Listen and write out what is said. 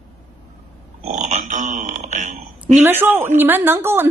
我们都，哎呦，你们说你们能够。